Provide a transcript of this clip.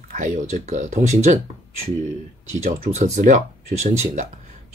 还有这个通行证去提交注册资料去申请的。